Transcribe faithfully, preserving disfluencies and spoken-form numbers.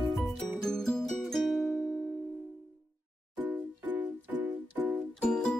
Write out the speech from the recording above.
(no speech)